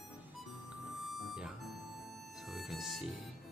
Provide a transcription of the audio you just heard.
Yeah, so you can see.